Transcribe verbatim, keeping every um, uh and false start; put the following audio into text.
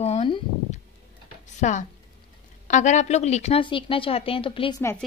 कौन सा। अगर आप लोग लिखना सीखना चाहते हैं तो प्लीज़ मैसेज।